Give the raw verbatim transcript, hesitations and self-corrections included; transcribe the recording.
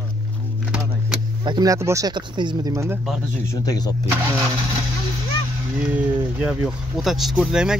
Akkumulyator boshqa yoqqa tiqdingizmi deymanda. Barda joyga cho'ntagiga solib qo'ydim. Ye, gap yo'q. O'tatishni ko'rdilarmi?